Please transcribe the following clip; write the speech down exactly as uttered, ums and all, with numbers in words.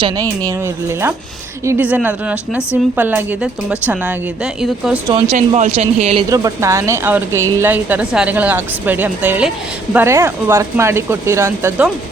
ಇನ್ನೇನು ಇರಲಿಲ್ಲ. ಈ ಡಿಸೈನ್ ಆದ್ರೂ ಅಷ್ಟೇ ಸಿಂಪಲ್ಲಾಗಿದೆ, ತುಂಬ ಚೆನ್ನಾಗಿದೆ. ಇದಕ್ಕೆ ಅವ್ರು stone chain, ball chain ಹೇಳಿದರು. ಬಟ್ ನಾನೇ ಅವ್ರಿಗೆ ಇಲ್ಲ, ಈ ಥರ ಸ್ಯಾರಿಗಳಿಗೆ ಹಾಕ್ಸ್ಬೇಡಿ ಅಂತ ಹೇಳಿ ಬರೇ ವರ್ಕ್ ಮಾಡಿ ಕೊಟ್ಟಿರೋ ಅಂಥದ್ದು.